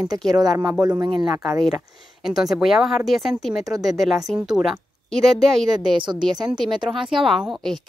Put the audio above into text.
Quiero dar más volumen en la cadera. Entonces voy a bajar 10 centímetros desde la cintura y desde ahí, desde esos 10 centímetros hacia abajo, es